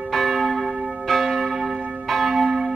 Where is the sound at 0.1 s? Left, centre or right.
Centre.